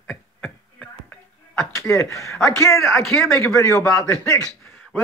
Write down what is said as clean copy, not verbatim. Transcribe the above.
I can't make a video about the Knicks.